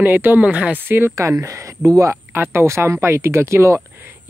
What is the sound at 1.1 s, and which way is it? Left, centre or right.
Speech, right.